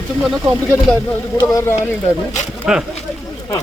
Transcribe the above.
പറഞ്ഞാൽ കോംപ്ലിക്കേറ്റഡ് ആയിരുന്നു. അതിന്റെ കൂടെ വേറൊരു ആന ഉണ്ടായിരുന്നു.